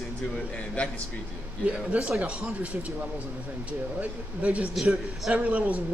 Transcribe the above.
Into it, and that can speak to you. You know? Yeah, there's like 150 levels in the thing too. Like they just do every level's.